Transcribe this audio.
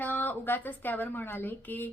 उगाचच त्यावर म्हणाले की.